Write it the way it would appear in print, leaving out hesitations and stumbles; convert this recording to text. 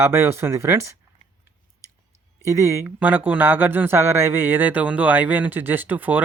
50 వస్తుంది ఫ్రెండ్స్. ఇది మనకు నాగార్జున సాగర్ హైవే ఏదైతే ఉందో హైవే నుంచి జస్ట్ 4.